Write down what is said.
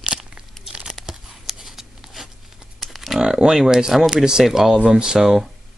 Alright, well anyways, I won't be to save all of them, so.